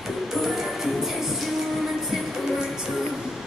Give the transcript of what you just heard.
But I can taste you on the tip of my tongue.